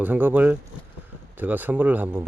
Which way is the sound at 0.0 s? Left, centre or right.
Centre.